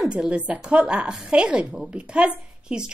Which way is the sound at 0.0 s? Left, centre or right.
Centre.